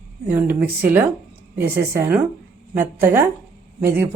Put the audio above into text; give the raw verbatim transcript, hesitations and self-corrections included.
ఇదిగోండి, మిక్సీలో వేసేసాను, మెత్తగా మెదిగిపో.